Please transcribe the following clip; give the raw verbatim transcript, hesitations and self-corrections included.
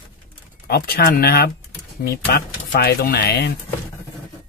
Option นะครับ มีปลั๊กไฟตรงไหน